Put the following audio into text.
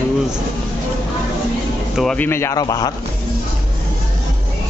तो अभी मैं जा रहा हूँ बाहर।